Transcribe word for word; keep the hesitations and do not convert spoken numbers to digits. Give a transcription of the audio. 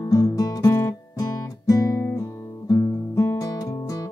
(no speech)